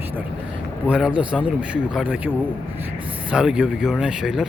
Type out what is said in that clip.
Bu herhalde sanırım şu yukarıdaki o sarı gibi görünen şeyler.